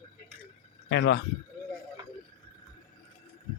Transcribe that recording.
แม่นบ่